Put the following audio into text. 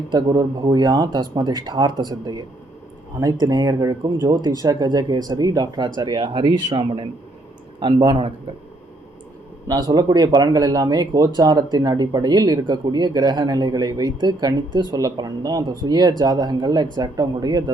குருர் பூயா தஸ்மதிஷ்டார்த்த சித்தையே. அனைத்து நேயர்களுக்கும் ஜோதிஷ கஜகேசரி டாக்டர் ஆச்சாரியா ஹரீஷ் ராமனின் அன்பான வணக்கங்கள். நான் சொல்லக்கூடிய பலன்கள் எல்லாமே கோச்சாரத்தின் அடிப்படையில் இருக்கக்கூடிய கிரக நிலைகளை வைத்து கணித்து சொல்ல பலன் தான். அந்த சுய ஜாதகங்களில் எக்ஸாக்டாக உங்களுடைய